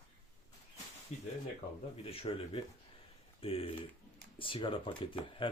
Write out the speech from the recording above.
Bir de ne kaldı? Bir de şöyle bir sigara paketi. Her